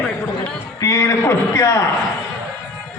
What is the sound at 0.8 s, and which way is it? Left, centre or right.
A man's voice, left.